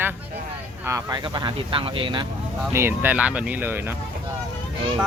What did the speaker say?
นะ ไปก็ไปหาติดตั้งเอาเองนะ นี่ได้ร้านแบบนี้เลยเนาะ เออ